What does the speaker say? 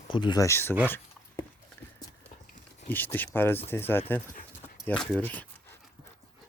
Kuduz aşısı var. İç dış paraziti zaten yapıyoruz.